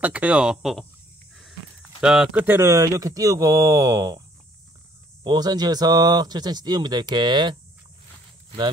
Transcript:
딱 해요. 자, 끝에를 이렇게 띄우고 5cm에서 7cm 띄웁니다. 이렇게. 그